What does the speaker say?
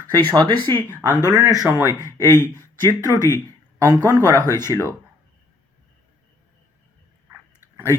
সেই স্বদেশী আন্দোলনের সময় এই চিত্রটি অঙ্কন করা হয়েছিল। এই।